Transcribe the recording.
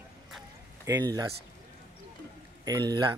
En la